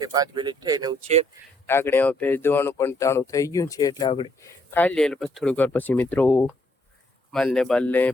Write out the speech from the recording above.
5 minute થઈને એવું છે. આગળ હવે ભેંસ દોવાનું પણ તાણું થઈ ગયું છે, એટલે આગળ ખાઈ લે, એટલે પછી થોડીક વાર પછી મિત્રો માલને બાલને.